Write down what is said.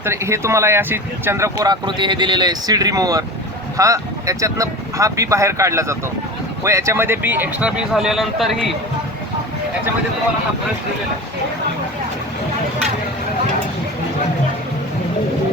तर हे तुम्हाला हे अशी चंद्रकोर आकृती हे दिलेलं आहे. सीड रिमूव्हर हा याच्यातनं हा बी बाहेर काढला जातो व याच्यामध्ये बी एक्स्ट्रा बी झाल्यानंतरही याच्यामध्ये तुम्हाला हा ब्रश दिलेला आहे.